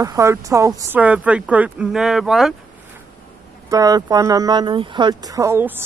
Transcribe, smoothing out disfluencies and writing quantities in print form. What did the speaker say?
Hotel Survey Group Nero. They're one of many hotels.